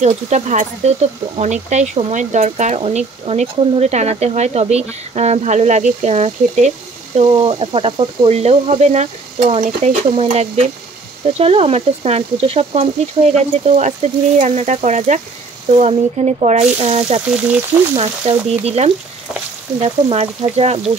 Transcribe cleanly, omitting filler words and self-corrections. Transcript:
কচুটা ভাজতেও তো অনেকটাই সময়ের দরকার, অনেকক্ষণ ধরে টানাতে হয়, তবেই ভালো লাগে খেতে। তো ফটাফট করলেও হবে না, তো অনেকটাই সময় লাগবে। তো চলো, আমার তো স্নান পুজো সব কমপ্লিট হয়ে গেছে, তো আস্তে ধীরেই রান্নাটা করা যাক। তো আমি এখানে কড়াই চাপিয়ে দিয়েছি, মাছটাও দিয়ে দিলাম। দেখো মাছ ভাজা।